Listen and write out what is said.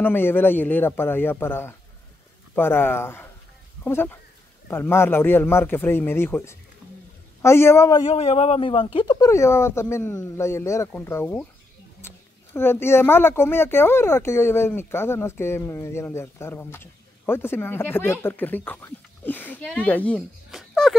No me llevé la hielera para allá, para, ¿cómo se llama? Para el mar, la orilla del mar que Freddy me dijo. Ahí llevaba mi banquito, pero llevaba también la hielera con Raúl. Y además la comida que ahora que yo llevé en mi casa, no es que me dieron de hartar, vamos. Ahorita sí me van a dar de hartar, qué rico. Y gallina. No, que